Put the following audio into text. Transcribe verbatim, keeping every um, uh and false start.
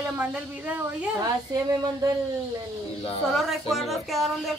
Le mandé el video ayer. Ah, sí, me mandó el... el... Y la Solo recuerdos quedaron del